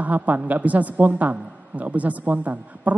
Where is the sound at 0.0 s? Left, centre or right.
Right.